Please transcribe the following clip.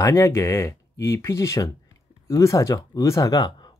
만약에 이 physician, 의사죠. 의사가